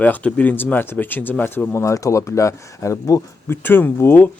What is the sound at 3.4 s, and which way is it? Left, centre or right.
Speech, left.